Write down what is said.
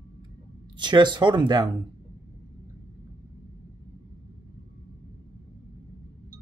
Just hold them down.